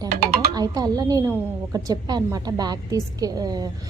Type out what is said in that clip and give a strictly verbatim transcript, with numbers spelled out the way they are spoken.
కదా. అయితే అలా నేను ఒకటి చెప్పాను అనమాట, బ్యాగ్ తీసుకే.